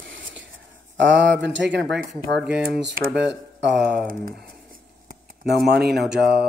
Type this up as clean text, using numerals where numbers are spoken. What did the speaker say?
I've been taking a break from card games for a bit. No money, no job.